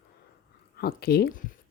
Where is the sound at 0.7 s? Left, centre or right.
Left.